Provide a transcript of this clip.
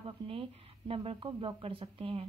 अपने नंबर को ब्लॉक कर सकते हैं।